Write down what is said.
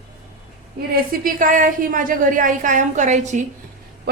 ही recipe काय आहे, ही माझ्या घरी आई कायम करायची.